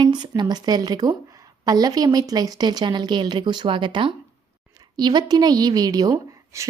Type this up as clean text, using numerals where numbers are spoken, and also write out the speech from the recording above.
Friends, ನಮಸ್ತೆ ಎಲ್ರಿಗೂ. Pallavi Amit life style ಚಾನಲ್ಗೆ ಎಲ್ರಿಗೂ ಸ್ವಾಗತ. ಇವತ್ತಿನ ಈ ವಿಡಿಯೋ ಶ್ರೀ.